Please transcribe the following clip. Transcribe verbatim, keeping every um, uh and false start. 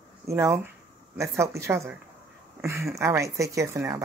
You know, let's help each other. All right, take care for now. Bye.